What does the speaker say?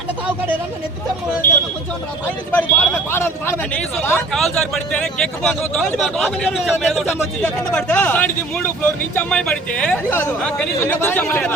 కనీసం కాలు జారి పడితేనే కిక్కపోతాం, దొక్కపోతాం, కింద పడితే. అలాంటిది మూడో ఫ్లోర్ నుంచి అమ్మాయి పడితే కనీసం నెత్తురు చెమ్మలేదా?